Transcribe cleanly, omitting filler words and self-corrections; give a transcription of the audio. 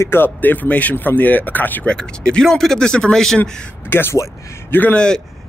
Pick up the information from the Akashic Records. If you don't pick up this information, guess what? You're gonna